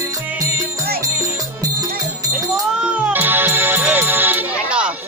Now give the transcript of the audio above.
ஏண்டா?